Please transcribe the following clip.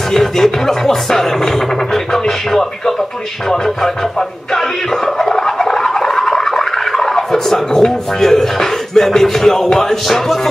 JLD pour leur coin salami. C'est comme les Chinois, pick up à tous les Chinois, nous on travaille en famille. Faut que ça groove mieux, même écrit en one shot.